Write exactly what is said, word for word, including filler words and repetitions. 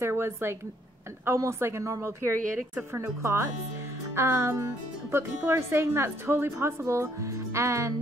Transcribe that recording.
There was like almost like a normal period except for no clots. Um, but people are saying that's totally possible, and